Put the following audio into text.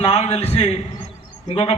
నాకు తెలిసి ఇంకొక.